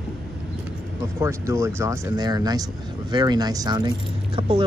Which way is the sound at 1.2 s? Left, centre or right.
Centre.